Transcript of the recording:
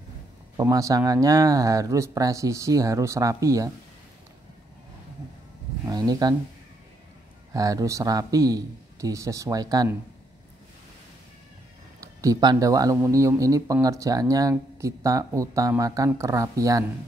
Pemasangannya harus presisi, harus rapi ya. Nah, ini kan harus rapi, disesuaikan. Di Pandawa Aluminium ini pengerjaannya kita utamakan kerapian.